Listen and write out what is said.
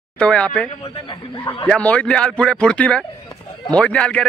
तो यहाँ पे या मोहित निहाल पूरे फुर्ती में, मोहित निहाल कह रहे।